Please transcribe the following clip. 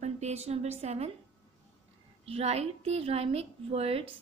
On page number 7. Write the rhymic words